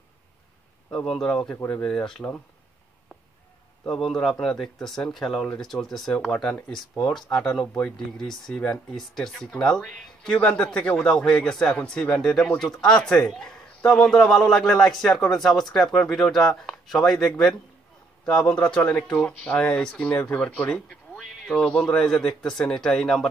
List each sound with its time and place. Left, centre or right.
0.9 s speech: centre
3.9 s speech: centre
6.1 s speech: centre
6.7 s speech: centre
21.2 s speech: centre